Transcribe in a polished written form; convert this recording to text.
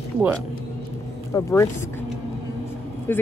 What? A brisk? Is